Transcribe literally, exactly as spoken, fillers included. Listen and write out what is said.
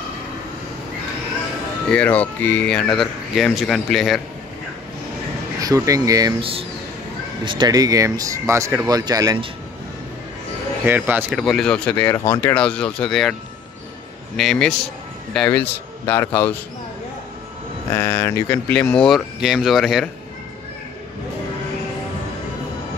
Air hockey and other games you can play here. Shooting games, the study games, basketball challenge. Here basketball is also there. Haunted house is also there. Name is Devil's Dark House. And you can play more games over here.